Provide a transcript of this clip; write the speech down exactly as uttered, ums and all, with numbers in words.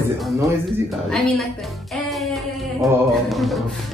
Is it noises you got? I mean like the eh. Oh.